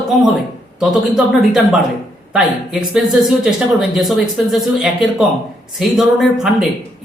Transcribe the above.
কম হবে তত কিন্তু আপনার রিটার্ন বাড়বে। তাই এক্সপেন্স রেশিও চেষ্টা করবেন যেসব এক্সপেন্স রেশিও 1-এর কম সেই ধরনের ফান্ডে।